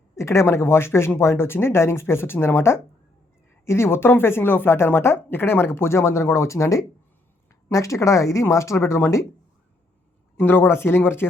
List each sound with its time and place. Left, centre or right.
0.2 s speech: left
10.4 s speech: left